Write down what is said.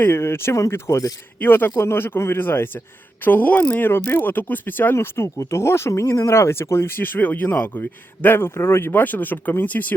Чим вам підходить. І отако ножиком вирізається. Чого не робив отаку спеціальну штуку? Того, що мені не нравиться, коли всі шви однакові. Де ви в природі бачили, щоб камінці всі